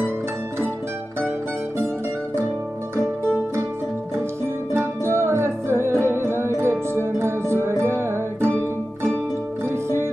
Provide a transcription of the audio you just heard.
Τύχη του το έφερε να γέψει ένα ζαγάκι. Τύχη.